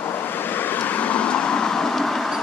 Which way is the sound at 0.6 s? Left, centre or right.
Left.